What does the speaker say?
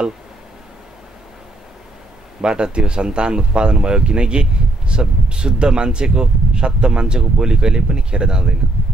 बाट त्यो सन्तान उत्पादन भयो, किनकि शुद्ध मान्छेको, सत्य मान्छेको बोली कहिले पनि खेर जाँदैन।